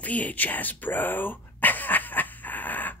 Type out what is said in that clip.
VHS, bro.